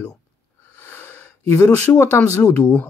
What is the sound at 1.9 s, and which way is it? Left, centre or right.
Speech, left.